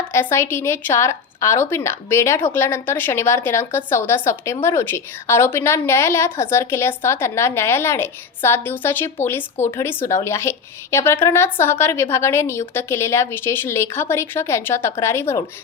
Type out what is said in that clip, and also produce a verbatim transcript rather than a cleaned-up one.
एसआयटीने चार आरोपींना बेड्या ठोकल्यानंतर शनिवार दिनांक चौदा सप्टेंबर रोजी आरोपींना न्यायालयात हजर केले असता त्यांना न्यायालयाने सात दिवसाची पोलीस कोठडी सुनावली आहे. या प्रकरणात सहकार विभागाने नियुक्त केलेल्या विशेष लेखापरीक्षक यांच्या तक्रारीवरून.